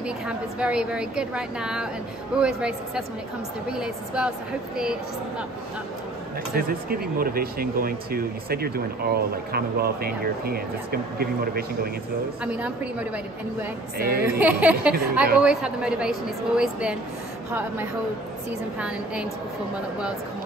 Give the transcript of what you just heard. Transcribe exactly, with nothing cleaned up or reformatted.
Camp is very, very good right now, and we're always very successful when it comes to the relays as well. So hopefully it's just up, up, up. Does this give you motivation going to, you said you're doing all like Commonwealth and Yeah. Europeans. Yeah. It's going to give you motivation going into those? I mean, I'm pretty motivated anyway, so Hey, I always have the motivation. It's always been part of my whole season plan and aim to perform well at Worlds, Commonwealth.